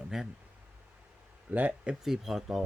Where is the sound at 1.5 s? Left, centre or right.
Right.